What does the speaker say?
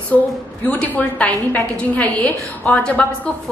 So beautiful tiny packaging है ये, और जब आप इसको